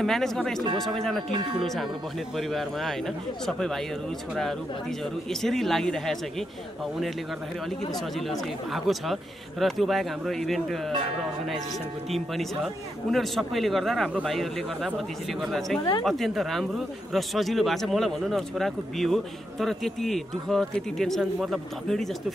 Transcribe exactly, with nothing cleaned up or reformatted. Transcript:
Manage गर्दा यस्तो भयो, सबैजना टिम ठुलो छ हाम्रो बस्नेत परिवारमा होइन, सबै भाइहरू, छोराहरू, भतिजहरू यसरी लागिरहेको छ कि उनीहरूले गर्दाखेरि अलिकति सजिलो चाहिँ भएको छ। र त्यो बाहेक हाम्रो इभेन्ट, हाम्रो अर्गनाइजेसनको टिम पनि छ, उनीहरू सबैले गर्दा र हाम्रो भाइहरूले गर्दा, भतिजीले गर्दा चाहिँ अत्यन्त राम्रो र सजिलो भएको छ। मलाई भनौँ न, छोराको बिहे हो तर त्यति दुःख, त्यति टेन्सन, मतलब धपेडी जस्तो।